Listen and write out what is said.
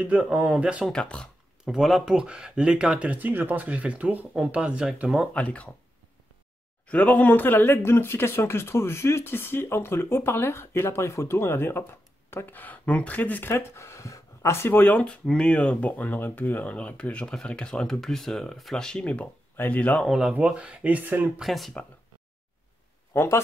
En version 4. Voilà pour les caractéristiques, je pense que j'ai fait le tour. On passe directement à l'écran. Je vais d'abord vous montrer la lettre de notification qui se trouve juste ici entre le haut-parleur et l'appareil photo. Regardez, hop, tac. Donc très discrète, assez voyante, mais bon, on aurait pu, je préférais qu'elle soit un peu plus flashy, mais bon, elle est là, on la voit et c'est le principal. On passe